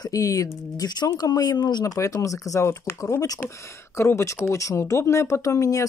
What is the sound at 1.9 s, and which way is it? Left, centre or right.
Speech, left.